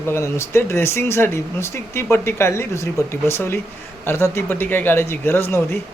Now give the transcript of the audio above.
बघा ना, नुसते ड्रेसिंगसाठी नुसती ती पट्टी काढली, दुसरी पट्टी बसवली. अर्थात ती पट्टी काही काढायची गरज नव्हती.